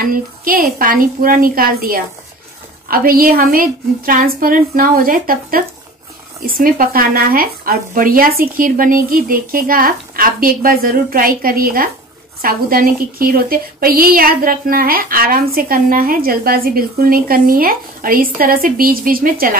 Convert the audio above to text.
के पानी पूरा निकाल दिया। अब ये हमें ट्रांसपेरेंट ना हो जाए तब तक इसमें पकाना है और बढ़िया सी खीर बनेगी। देखिएगा आप भी एक बार जरूर ट्राई करिएगा। साबूदाने की खीर होते, पर ये याद रखना है आराम से करना है, जल्दबाजी बिल्कुल नहीं करनी है। और इस तरह से बीच बीच में चला।